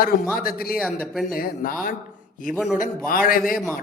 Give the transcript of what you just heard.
6 மாதத்திலேயே அந்த பெண்ணு, நான் இவனுடன் வாழவே மாட்டேன்.